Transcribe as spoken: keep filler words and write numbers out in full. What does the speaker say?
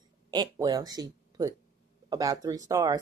And, well, she put about three stars.